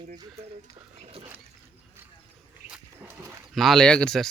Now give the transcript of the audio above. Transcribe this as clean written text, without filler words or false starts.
4 acre sir.